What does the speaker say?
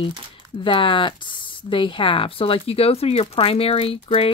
That they have. So like you go through your primary grade.